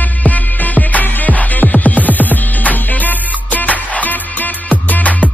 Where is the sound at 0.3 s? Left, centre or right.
Left.